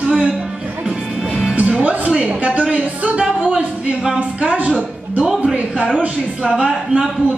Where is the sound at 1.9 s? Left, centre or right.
Right.